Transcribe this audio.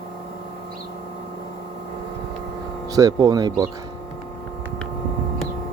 Все, повний бак.